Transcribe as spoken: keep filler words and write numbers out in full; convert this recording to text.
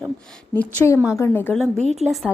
நிச்சயமாக நிகழும். வீட்டில்.